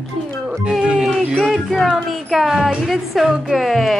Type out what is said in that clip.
Cute. Hey, good girl, Mika. You did so good.